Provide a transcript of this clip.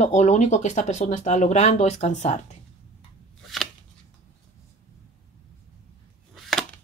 O lo único que esta persona está logrando es cansarte.